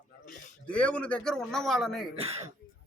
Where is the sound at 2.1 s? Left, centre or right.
Right.